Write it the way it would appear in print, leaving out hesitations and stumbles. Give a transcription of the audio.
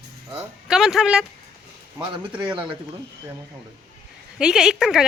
हा? कमन थांबलात? माझा मित्र यायला लागला तिकडून, त्यामुळे थांबलोय. इका ऐकतान का?